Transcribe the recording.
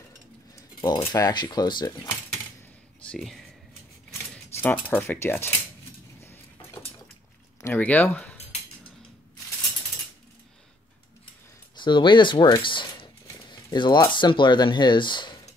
Well, if I actually closed it. Let's see. It's not perfect yet. There we go. So the way this works is a lot simpler than his.